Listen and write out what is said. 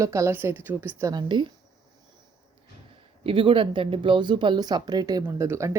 Colours అయితే చూపిస్తానండి. ఇవి కూడా అంతే అండి, బ్లౌజు పళ్ళు సపరేట్ ఏమి ఉండదు. అంటే.